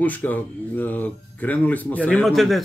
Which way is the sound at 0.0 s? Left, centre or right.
Centre.